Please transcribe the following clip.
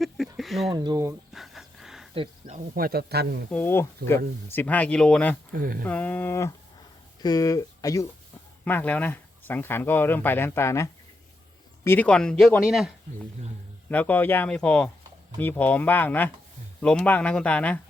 โน่นอยู่ติดห้วยตะทัน โอ้เกือบ สวน 15 กิโลนะ เออ อ๋อคืออายุมากแล้วนะ สังขารก็เริ่มไปแล้วนะตานะ ปีที่ก่อนเยอะกว่านี้นะ แล้วก็หญ้าไม่พอ มีผอมบ้างนะ ล้มบ้างนะคุณตานะ